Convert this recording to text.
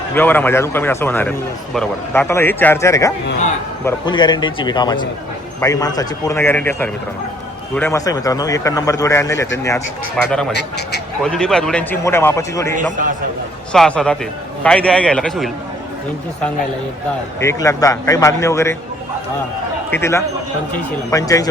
व्यवहारामध्ये अजून कमी जास्त होणार आहे. बरोबर. दाताला हे चार चार आहे का? बरं, फुल गॅरंटीची बी कामाची, बाई माणसाची पूर्ण गॅरंटी असणार मित्रांनो. जोड्या मस्त आहे मित्रांनो, एक नंबर जोड्या आणलेल्या आहेत त्यांनी आज बाजारामध्ये. क्वालिटी पाय जोड्यांची, मोठ्या मापाची जोडी एकदम. सहा सहा दाते. काय द्याय घ्यायला कशी होईल? यांची सांगायला 1.10 आहे. 1,10,000. काही मागणी वगैरे? हा. कितीला? 85ला. 85.